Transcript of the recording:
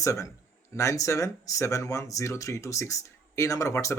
797710326 এই number WhatsApp.